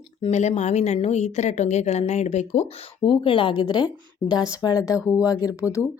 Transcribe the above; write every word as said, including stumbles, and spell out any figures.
ಆಮೇಲೆ ಮಾವಿನ ಹಣ್ಣು, ಈ ಥರ ಟೊಂಗೆಗಳನ್ನು ಇಡಬೇಕು. ಹೂಗಳಾಗಿದ್ದರೆ ದಾಸವಾಳದ ಹೂವಾಗಿರ್ಬೋದು.